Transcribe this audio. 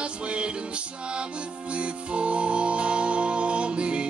Waiting silently for me.